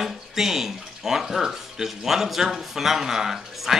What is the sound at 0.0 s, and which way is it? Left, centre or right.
Speech, centre.